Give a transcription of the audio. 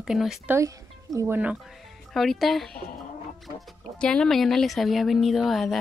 Que no estoy. Y bueno, ahorita ya en la mañana les había venido a dar.